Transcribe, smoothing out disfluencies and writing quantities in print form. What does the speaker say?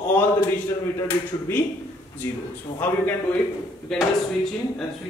All the digital meter, it should be 0. So how you can do it? You can just switch in and switch.